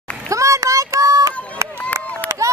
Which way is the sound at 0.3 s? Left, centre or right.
Right.